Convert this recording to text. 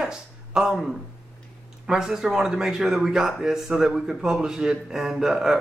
Yes. My sister wanted to make sure that we got this so that we could publish it and